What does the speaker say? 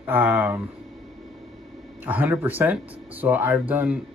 100%. So I've done